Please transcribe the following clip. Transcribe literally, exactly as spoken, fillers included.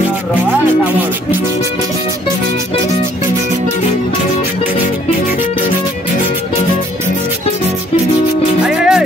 Robar el sabor. ¡Ay, ay, ay!